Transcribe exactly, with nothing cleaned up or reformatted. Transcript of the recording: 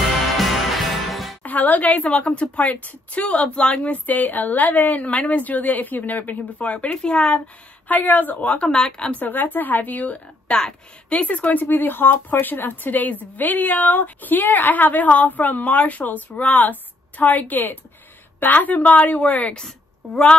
Hello guys, and welcome to part two of Vlogmas Day eleven. My name is Julia if you've never been here before, but if you have, hi girls, welcome back. I'm so glad to have you back. This is going to be the haul portion of today's video. Here I have a haul from Marshalls, Ross, Target, Bath and Body Works, Ross.